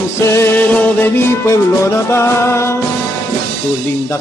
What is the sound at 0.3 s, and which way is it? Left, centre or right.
Music, left.